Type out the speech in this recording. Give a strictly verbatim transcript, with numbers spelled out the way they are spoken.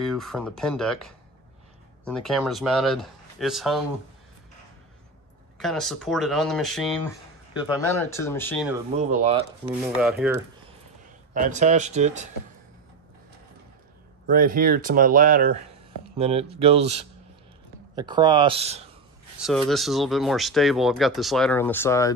From the pin deck, and the camera's mounted. It's hung, kind of supported on the machine. If I mounted it to the machine, it would move a lot. Let me move out here. I attached it right here to my ladder, and then it goes across. So this is a little bit more stable. I've got this ladder on the side.